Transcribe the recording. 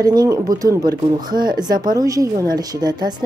Butun bir guruhi Zaporojye yo'nalishida taslim.